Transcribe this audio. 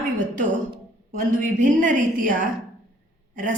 ಇವತ್ತು ಒಂದು ವಿಭಿನ್ನ ರೀತಿಯ.